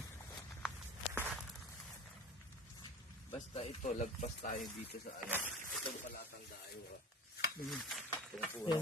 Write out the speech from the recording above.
Basta ito, lagpas tayo dito sa ano. Itong palatandaan nyo. Itong puno.